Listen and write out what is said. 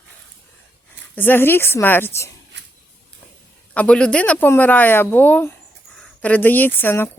За гріх смерть. Або людина помирає, або передається на